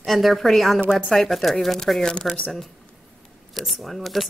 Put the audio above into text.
And they're pretty on the website, but they're even prettier in person. This one with this